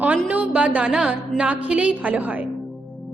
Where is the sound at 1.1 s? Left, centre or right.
Right.